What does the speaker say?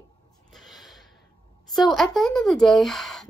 So at the end of the day,